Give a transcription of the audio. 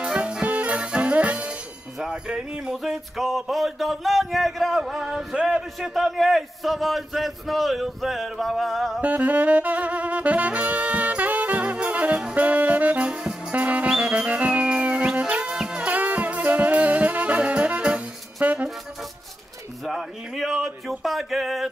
Zagraj mi, muzycko, boś dawno nie grała, żeby się ta miejscowość ze snu już zerwała. Zanim jŏ ciupagę